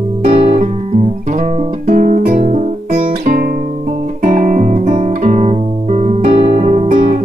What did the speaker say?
(no speech)